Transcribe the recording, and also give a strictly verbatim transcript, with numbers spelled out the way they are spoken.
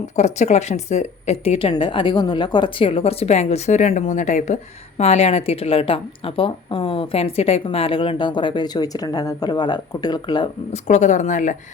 കുറച്ച് കളക്ഷൻസ് എത്തിയിട്ടുണ്ട്, അധികമൊന്നുമില്ല, കുറച്ചേ ഉള്ളൂ. കുറച്ച് ബാംഗിൾസ്, ഒരു രണ്ട് മൂന്ന് ടൈപ്പ് മാലയാണ് എത്തിയിട്ടുള്ളത് കേട്ടോ. അപ്പോൾ ഫാൻസി ടൈപ്പ് മാലകളുണ്ടോ കുറേ പേര് ചോദിച്ചിട്ടുണ്ടായിരുന്നു. അതുപോലെ വള, കുട്ടികൾക്കുള്ള, സ്കൂളൊക്കെ തുറന്നതല്ലേ.